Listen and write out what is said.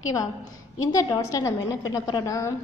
ஓகேவா? இந்த டாட்ஸில் நம்ம என்ன பண்ண போகிறோம்னா,